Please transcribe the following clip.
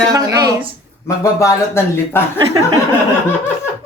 Mang Ace. Magbabalot ng lipa.